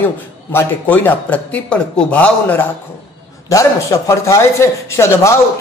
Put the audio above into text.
માટે કોઈના પ્રત્યે પણ કુભાવ ન રાખો. ધર્મ સફળ થાય છે સદભાવ.